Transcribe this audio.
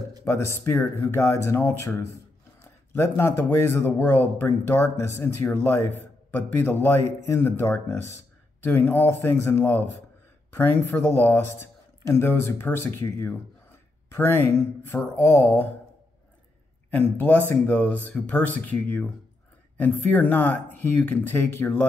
By the Spirit who guides in all truth. Let not the ways of the world bring darkness into your life, but be the light in the darkness, doing all things in love, praying for the lost and those who persecute you, praying for all and blessing those who persecute you. And fear not he who can take your life.